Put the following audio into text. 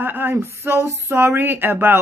I'm so sorry about